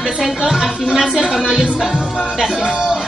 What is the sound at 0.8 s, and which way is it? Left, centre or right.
Music, right.